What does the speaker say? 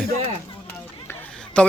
তবে।